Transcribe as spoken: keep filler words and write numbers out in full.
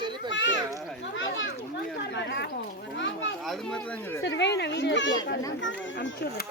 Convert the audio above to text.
அது மாதிரி தாங்க. சரி வை, நான் வீடியோ அனுப்பிச்சுட்றேன்.